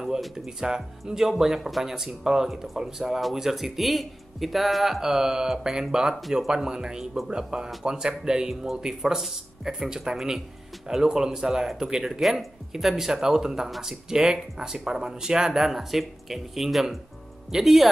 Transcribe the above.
Gue gitu bisa menjawab banyak pertanyaan simpel gitu. Kalau misalnya Wizard City, kita pengen banget jawaban mengenai beberapa konsep dari multiverse Adventure Time ini. Lalu kalau misalnya Together Again, kita bisa tahu tentang nasib Jack, nasib para manusia, dan nasib Candy Kingdom. Jadi ya.